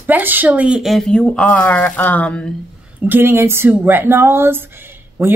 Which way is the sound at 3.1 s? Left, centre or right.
Right.